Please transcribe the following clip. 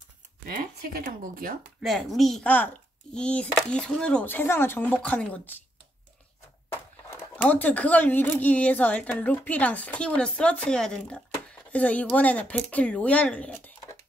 왜? 세계 정복이요? 그래, 우리가 이 손으로 세상을 정복하는 거지. 아무튼 그걸 이루기 위해서 일단 루피랑 스티브를 쓰러뜨려야 된다. 그래서 이번에는 배틀 로얄을 해야 돼.